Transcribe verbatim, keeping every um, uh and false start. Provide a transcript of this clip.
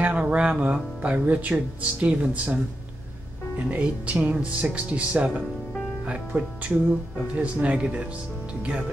Panorama by Richard Stevenson in eighteen sixty-seven. I put two of his negatives together.